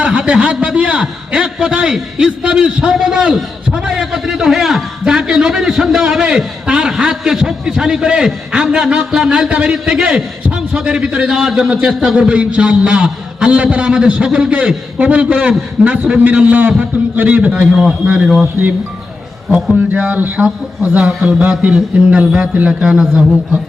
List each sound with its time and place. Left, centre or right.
0.0 s a man's voice: centre
12.3 s a man's voice: centre
14.9 s a man's voice: right
19.7 s a man's voice: right
20.4 s a man's voice: centre
22.9 s a man's voice: centre